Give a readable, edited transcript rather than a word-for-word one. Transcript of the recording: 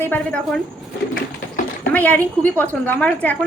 পারবে তখন। আমার ইয়াররিং খুবই পছন্দ। আমার হচ্ছে এখন।